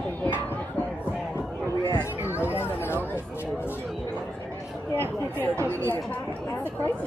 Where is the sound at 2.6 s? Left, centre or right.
Left.